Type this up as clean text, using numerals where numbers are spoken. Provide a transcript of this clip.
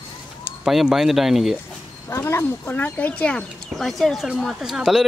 பையன் பயந்துட்டான் இன்னைக்கு. வாங்கினா கொஞ்ச நாள் கழிச்சு பசி எடுத்து மொத்தம். தலைவர்.